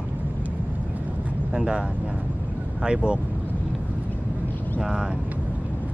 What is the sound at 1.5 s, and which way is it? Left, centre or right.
Speech, right.